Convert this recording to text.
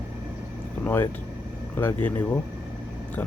এখন ওয়্যার লাগিয়ে নিব।